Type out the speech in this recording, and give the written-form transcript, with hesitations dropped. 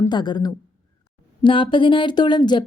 തകർന്നു. 40,000-ത്തോളം.